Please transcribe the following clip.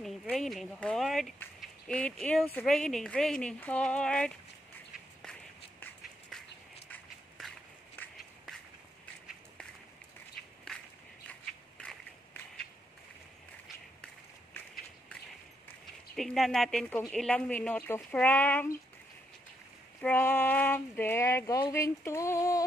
Raining hard. It is raining, raining hard. Tingnan natin kung ilang minuto from there going to.